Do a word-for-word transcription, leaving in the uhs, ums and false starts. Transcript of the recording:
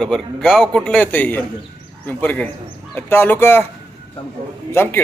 बरं, गाव कुठलं येतं हे? पिंपरखेड, तालुका जामखेड.